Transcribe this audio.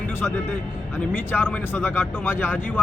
दिवसात येते आणि मी 4 महिने सजा काटतो. माझी आजी.